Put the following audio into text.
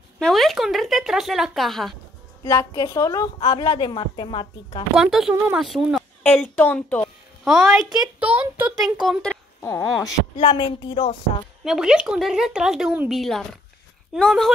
Me voy a esconder detrás de la caja. La que solo habla de matemáticas. ¿Cuánto es 1 más 1? El tonto. ¡Ay, qué tonto te encontré! Oh, la mentirosa. Me voy a esconder detrás de un vilar. No, mejor.